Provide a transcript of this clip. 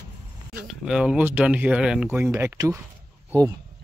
We are almost done here and going back to home.